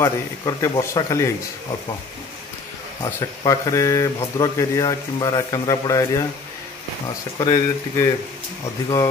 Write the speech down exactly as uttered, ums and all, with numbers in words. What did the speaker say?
Acre ଟିକେ ବର୍ଷା ଖାଲି ହେଇଛି ଅଳ୍ପ। ଆଉ ସେ ପାଖରେ ଭଦ୍ରକ ଏରିଆ କିମ୍ବା କେନ୍ଦ୍ରାପଡ଼ା ଏରିଆ, ସେକର ଏରିଆରେ ଟିକେ ଅଧିକ।